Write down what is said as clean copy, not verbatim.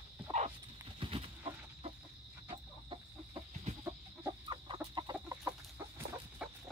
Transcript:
(no speech)